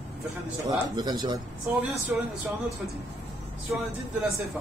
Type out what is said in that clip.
Shabbat. Ça revient sur un autre din. Sur un din de la Sefa.